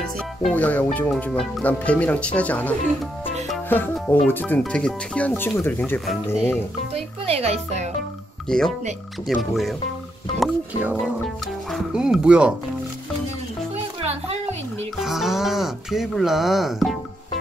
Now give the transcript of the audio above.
오, 야야, 오지마, 오지마. 난 뱀이랑 친하지 않아. 어쨌든 되게 특이한 친구들 굉장히 많네. 또 이쁜 애가 있어요. 얘요? 네. 얘 뭐예요? 귀여워. 뭐야? 얘는 푸에블란 할로윈 밀크. 아, 푸에블란.